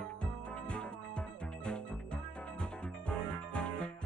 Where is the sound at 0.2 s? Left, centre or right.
Left.